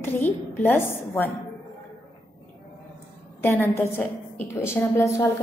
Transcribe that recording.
3 plus 1. त्यानंतरचं equation आपल्याला solve.